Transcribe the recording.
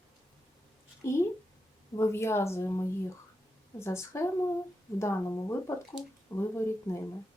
І вив'язуємо їх за схемою, в даному випадку виворітними.